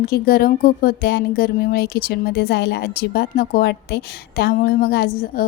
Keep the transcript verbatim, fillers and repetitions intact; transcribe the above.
की गरम खूप होते आणि गरमीमुळे किचनमध्ये जायला अजिबात नको वाटते. त्यामुळे मग आज.